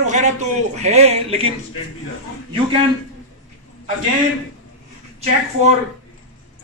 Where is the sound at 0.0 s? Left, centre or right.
Right.